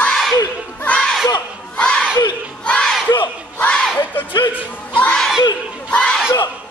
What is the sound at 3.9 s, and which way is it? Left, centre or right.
Music, left.